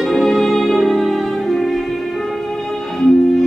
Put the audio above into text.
(no speech)